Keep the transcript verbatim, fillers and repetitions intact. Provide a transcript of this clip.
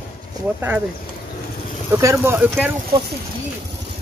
Vou botar, eu quero, eu quero conseguir.